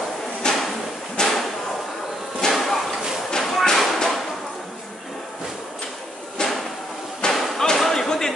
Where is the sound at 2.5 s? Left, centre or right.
Centre.